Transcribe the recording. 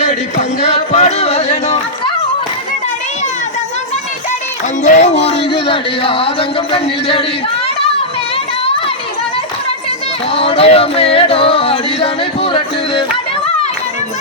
தேடி பங்கப்படுவதேனோ? அங்கோ உருகுதடி ஆதங்கம் கண்ணில் தேடி. காடோ மேடோ அடிதனை புரட்டுது.